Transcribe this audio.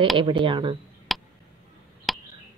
എവിടെയാണ്?